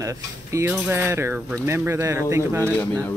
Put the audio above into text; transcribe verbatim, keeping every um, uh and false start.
Feel that or remember that or think about No, not really. it? I mean, I.